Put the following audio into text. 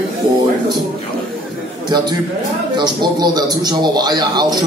Und der Typ, der Sportler, der Zuschauer war ja auch schon.